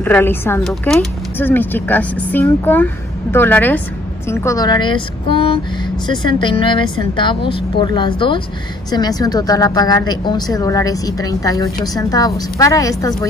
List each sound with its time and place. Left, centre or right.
0.0 s a woman's voice: centre